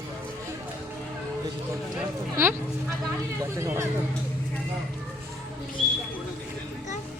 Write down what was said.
হুম।